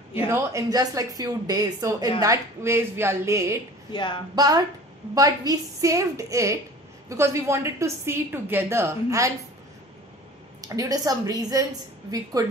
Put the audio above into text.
You know, in just like few days. So in that ways we are late. Yeah. But we saved it because we wanted to see together. And due to some reasons, we could